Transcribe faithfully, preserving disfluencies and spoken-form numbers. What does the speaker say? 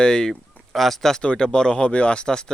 এই আস্তে আস্তে ওইটা বড় হবে, আস্তে আস্তে।